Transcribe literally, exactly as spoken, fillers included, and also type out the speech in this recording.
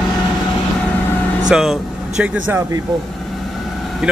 So check this out, people. You know,